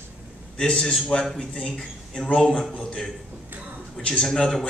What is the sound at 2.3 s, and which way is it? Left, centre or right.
Speech, centre.